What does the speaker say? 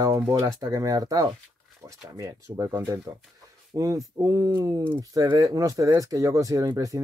Dragon Ball hasta que me he hartado. Pues también, súper contento. Un CD, unos CDs que yo considero imprescindibles.